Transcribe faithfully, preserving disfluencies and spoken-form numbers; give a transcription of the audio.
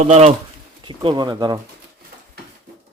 দাঁড়াও, ঠিক করবো না, দাঁড়াও।